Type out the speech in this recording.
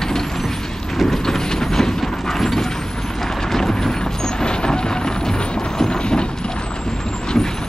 (no speech)